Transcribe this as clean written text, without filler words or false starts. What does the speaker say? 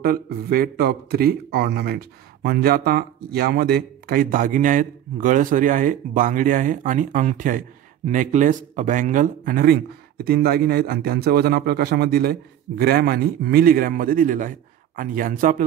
Total weight of three ornaments. म्हणजे आता यामध्ये काही दागिने आहेत, गळसरी आहे, बांगडी आहे आणि अंगठी आहे. Necklace, a bangle आणि रिंग, हे तीन दागिने आहेत आणि त्यांचं वजन आपल्याला कशामध्ये दिलं आहे? ग्रॅम आणि मिलीग्रॅममध्ये दिलेलं आहे. आणि यांचं आपल्याला